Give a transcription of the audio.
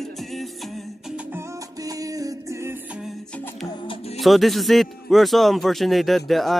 So this is it. We're so unfortunate that the